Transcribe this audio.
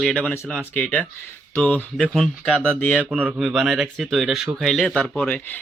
এটা বানাইছিলাম, আজকে এটা। তো দেখুন কাদা দিয়ে কোনো রকমই বানাই রাখছি। তো এটা শুকাইলে তারপরে।